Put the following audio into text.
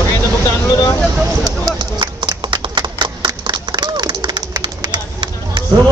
Oke, tepuk tangan dulu dong.